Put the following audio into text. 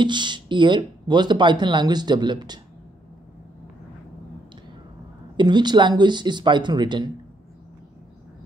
Which year was the Python language developed? In which language is Python written?